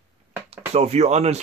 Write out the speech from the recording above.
So if you uninstall